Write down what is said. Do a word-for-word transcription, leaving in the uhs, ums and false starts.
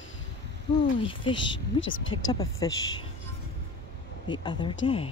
Ooh, fish. We just picked up a fish the other day.